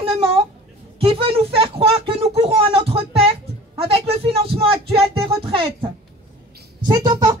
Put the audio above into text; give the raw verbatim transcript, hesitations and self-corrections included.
Qui veut nous faire croire que nous courons à notre perte avec le financement actuel des retraites. C'est opportun.